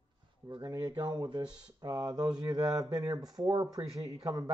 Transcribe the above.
We're going to get going with this. Those of you that have been here before, appreciate you coming back.